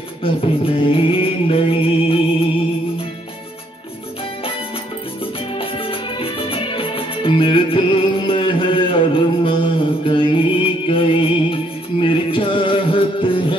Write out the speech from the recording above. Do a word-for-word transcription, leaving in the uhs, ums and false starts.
अभी नई नई। मेरे दिल में है अरमां कई कई, मेरी चाहत है।